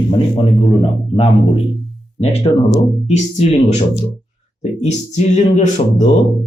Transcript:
মানে অনেকগুলো নাম, নামগুলি। নেক্সট ওয়ান হলো স্ত্রীলিঙ্গ শব্দ। তো স্ত্রীলিঙ্গ শব্দ।